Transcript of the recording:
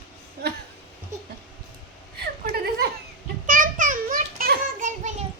कुठं दिसत? थांब थांब, मोठा गॉगल बनव.